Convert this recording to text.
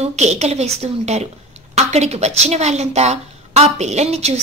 కేకలు వేస్తూ ఉంటారు. అక్కడికి వచ్చిన వాళ్ళంతా ఆ పిల్లల్ని చూసి.